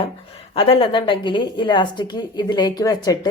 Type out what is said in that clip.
അതല്ലെന്നുണ്ടെങ്കിൽ elastic ഇതിലേക്ക് വെച്ചിട്ട്.